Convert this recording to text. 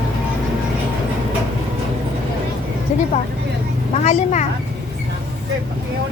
Sige pa. Mga lima.